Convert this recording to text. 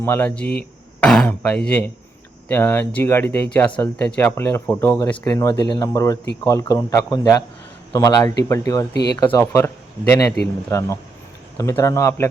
तुम्हाला जी पाहिजे त्या जी गाडी द्यायची असेल त्याचे आपल्याला फोटो वगैरे स्क्रीनवर दिलेल्या नंबरवरती कॉल करून टाकून द्या. तुम्हाला आलटीपलटीवरती एकच ऑफर देण्यात येईल मित्रांनो. तर मित्रांनो, आपल्या.